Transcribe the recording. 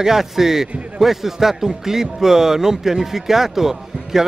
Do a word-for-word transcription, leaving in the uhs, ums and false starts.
Ragazzi, questo è stato un clip non pianificato che